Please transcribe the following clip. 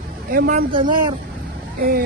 Es mantener.